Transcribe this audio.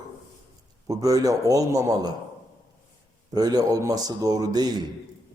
Bu böyle olmamalı. Böyle olması doğru değil.